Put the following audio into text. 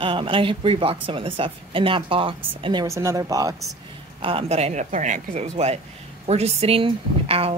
And I had reboxed some of the stuff in that box, and there was another box that I ended up throwing out because it was wet. We're just sitting out.